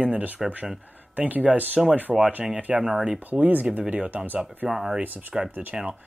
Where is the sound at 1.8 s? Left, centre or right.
Centre.